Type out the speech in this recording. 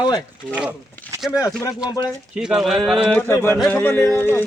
હોય. કેમ એ હસુભરા કુવામાં પડે છે? શી ખબર? ખબર નહીં.